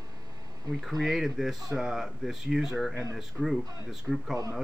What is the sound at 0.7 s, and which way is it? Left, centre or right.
Speech, centre.